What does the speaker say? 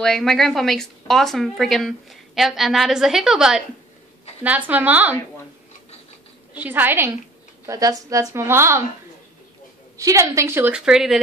My grandpa makes awesome freaking, yep, and that is a hippo butt. And that's my mom. She's hiding, but that's my mom. She doesn't think she looks pretty today.